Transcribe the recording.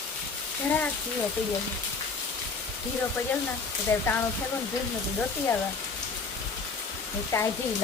જરાક ધીરો પડ્યો છે, ધીરો પડ્યો ને તો ટાણો થયો ને ભીંસનું તો દોતી આવે ને ટાઢી.